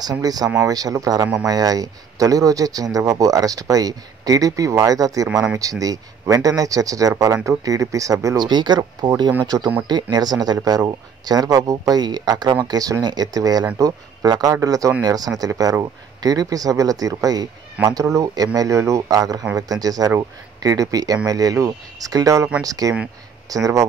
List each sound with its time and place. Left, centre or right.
0.0 s speech: right
5.3 s speech: centre
5.6 s speech: right
8.4 s speech: right
10.1 s speech: right
12.6 s speech: right
19.1 s speech: right